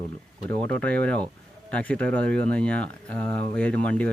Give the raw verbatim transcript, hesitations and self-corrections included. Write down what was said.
ഉള്ളൂ. ഒരു auto ഡ്രൈവറോ taxi ഡ്രൈവറോ അതുവഴി വന്നു കഴിഞ്ഞാൽ ഏതെങ്കിലും വണ്ടി.